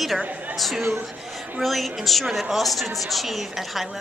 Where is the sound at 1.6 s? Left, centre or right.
Centre.